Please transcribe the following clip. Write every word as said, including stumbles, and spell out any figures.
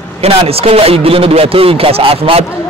Inaan iska wacyigelino dhibaatooyinkaas caafimaad.